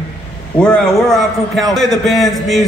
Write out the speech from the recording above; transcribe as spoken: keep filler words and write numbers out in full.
We're, uh, we're out from California. Play the band's music.